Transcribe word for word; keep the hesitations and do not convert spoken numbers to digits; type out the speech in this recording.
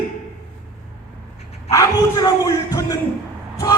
아버지라고 일컫는.